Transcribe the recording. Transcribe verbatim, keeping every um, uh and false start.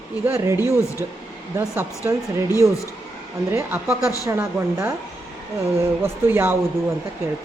ಈಗ reduced, the substance reduced ಅಂದರೆ ಅಪಕರ್ಷಣಗೊಂಡ ಆ, ವಸ್ತು ಯಾವುದು ಅಂತ ಕೇಳ್ತಾರೆ.